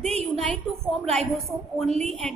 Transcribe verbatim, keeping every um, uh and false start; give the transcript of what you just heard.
They unite to form ribosome only at.